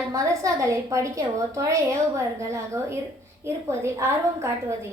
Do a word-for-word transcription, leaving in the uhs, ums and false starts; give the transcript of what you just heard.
மதரஸாக்களில் படிக்கவோ தொழ ஏவுபவர்களாகவோ இருப்பதில் ஆர்வம் காட்டுவதில்லை.